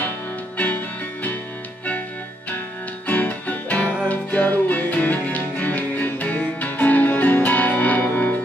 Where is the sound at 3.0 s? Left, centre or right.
Left.